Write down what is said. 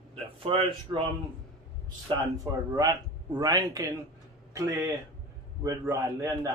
The first drum stand for Rankin play with Radley and.